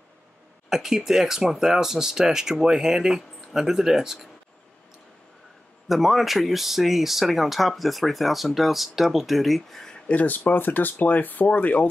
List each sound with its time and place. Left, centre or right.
0.7 s speech: centre
5.9 s speech: centre
10.0 s speech: left